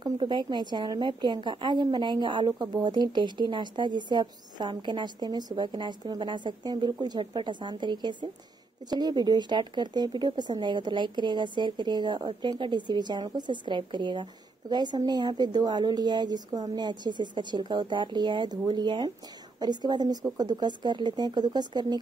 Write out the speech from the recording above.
Welcome to back my channel. मैं प्रियंका। आज हम बनाएंगे आलू का बहुत ही टेस्टी नाश्ता, जिसे आप शाम के नाश्ते में, सुबह के नाश्ते में बना सकते हैं, बिल्कुल झटपट आसान तरीके से। तो चलिए वीडियो स्टार्ट करते हैं। वीडियो पसंद आएगा तो लाइक करिएगा, शेयर करिएगा और प्रियंका डीसीबी चैनल को सब्सक्राइब करिएगा। तो गाइस, हमने यहाँ पे 2 आलू लिया है, जिसको हमने अच्छे से इसका छिलका उतार लिया है, धो लिया है और इसके बाद हम इसको कद्दूकस कर लेते हैं। कद्दूकस करने